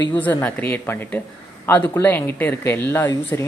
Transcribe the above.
User நான் create பண்ணிவிட்டு அதுக்குள்ளே என்கிட்ட இருக்க எல்லா யூசரையும்.